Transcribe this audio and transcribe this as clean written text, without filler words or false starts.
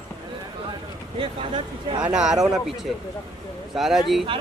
हाँ ना, आ रहा हूँ ना पीछे। सारा जी।